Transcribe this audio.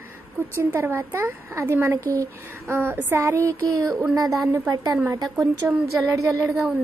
కుచ్చిన తర్వాత అది మనకి శారీకి ఉన్న దాన్ని బట్టి అనమాట. కొంచెం జల్లెడ జల్లెడగా ఉంది.